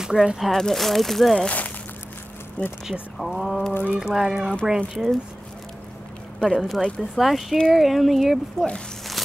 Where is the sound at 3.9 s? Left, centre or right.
Centre.